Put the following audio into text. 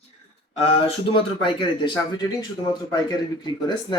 শুধুমাত্র পাইকারিতে, শাফি ট্রেডিং শুধুমাত্র পাইকারি বিক্রি করে।